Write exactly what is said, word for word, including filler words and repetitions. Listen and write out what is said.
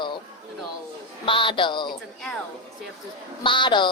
Model. Model. It's an L, so you have to Model.